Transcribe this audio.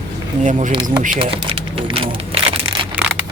Ну, я, може, візьму ще одну.